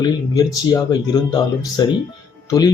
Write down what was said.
முயற்சியாக இருந்தாலும் சரி, தொழில்.